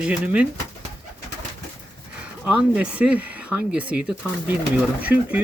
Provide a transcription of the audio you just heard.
Annesi hangisiydi tam bilmiyorum. Çünkü